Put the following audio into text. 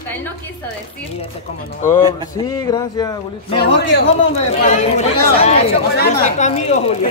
Él no quiso decir. Oh, sí, gracias, Julito. Mejor que coma, hombre, para que Chocolate. Amigo, Julio.